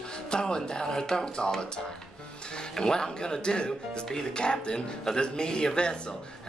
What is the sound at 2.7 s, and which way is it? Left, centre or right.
Speech, centre.